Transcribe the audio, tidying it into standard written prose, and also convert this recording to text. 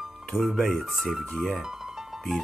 Tövbə et sevgiyə bir.